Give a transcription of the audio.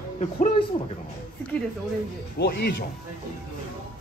でこれ合いそうだけどな。好きです、オレンジ。うわ、いいじゃん。